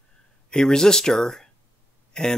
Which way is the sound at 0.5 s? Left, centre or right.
Centre.